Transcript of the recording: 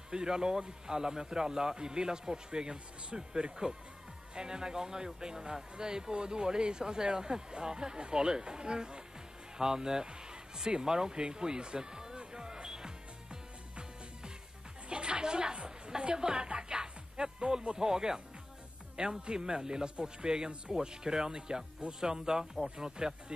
Fyra lag, alla möter alla i Lilla Sportspegelns Supercup. En enda gång har vi gjort det innan det här. Det är ju på dålig is som man säger då. Ja. Ofarlig. Mm. Han simmar omkring på isen. Jag ska tacklas! Jag ska bara tacklas! 1-0 mot Hagen. En timme Lilla Sportspegelns årskrönika på söndag 18.30.